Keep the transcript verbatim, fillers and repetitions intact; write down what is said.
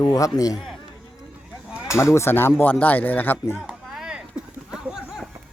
ดูครับนี่ มาดูสนามบอลได้เลยนะครับนี่